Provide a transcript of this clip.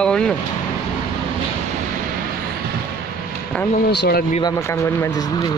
लगाउनु न। आमामा सडक विभागमा काम गर्ने मान्छे।